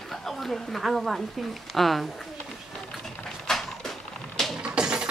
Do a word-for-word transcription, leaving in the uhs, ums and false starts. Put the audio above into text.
我给拿个碗去。啊。